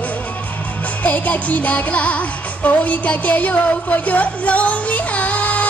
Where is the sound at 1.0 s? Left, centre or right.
Left.